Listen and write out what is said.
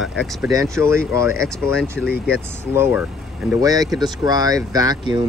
Exponentially, or exponentially gets slower. And the way I could describe vacuum